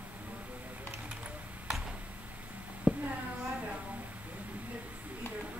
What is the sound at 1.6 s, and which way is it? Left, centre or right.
Tick-tock, centre.